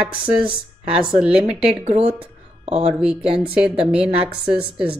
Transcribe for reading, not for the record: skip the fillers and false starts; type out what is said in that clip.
Axis has a limited growth, or we can say the main axis is